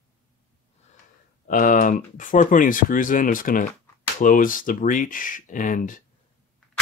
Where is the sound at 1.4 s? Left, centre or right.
Left.